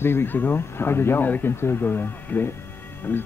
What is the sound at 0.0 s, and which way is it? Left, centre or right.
Speech, left.